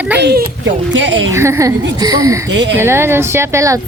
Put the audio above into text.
Lawv zoo siab peb los.